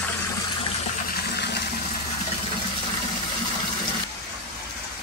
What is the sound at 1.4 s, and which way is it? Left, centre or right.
Water, left.